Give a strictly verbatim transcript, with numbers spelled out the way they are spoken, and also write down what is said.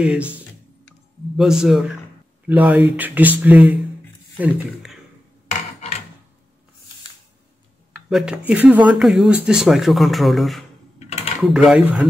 Buzzer, light, display, anything. But if we want to use this microcontroller to drive